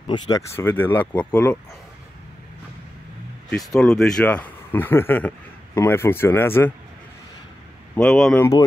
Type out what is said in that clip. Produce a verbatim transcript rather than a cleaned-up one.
Nu știu dacă se vede lacul acolo. Pistolul deja nu mai funcționează. Măi, oameni buni,